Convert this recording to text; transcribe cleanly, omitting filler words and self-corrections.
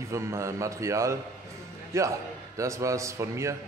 Material. Ja, das war's von mir.